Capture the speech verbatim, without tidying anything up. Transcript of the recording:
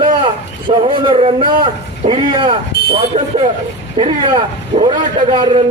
ಸಹೋದರರನ್ನ, ಹಿರಿಯ ಸ್ವಾತಂತ್ರ್ಯ ಹಿರಿಯ ಹೋರಾಟಗಾರರನ್ನ.